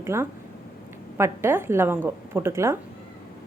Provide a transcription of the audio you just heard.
பட்டை லவங்கம் போட்டுக்கலாம்.